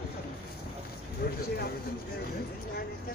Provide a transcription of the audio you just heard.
Şey yaptım, internette.